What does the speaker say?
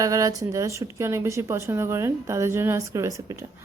যারা আছেন যারা শুটকি অনেক বেশি পছন্দ করেন তাদের জন্য আজকের রেসিপিটা।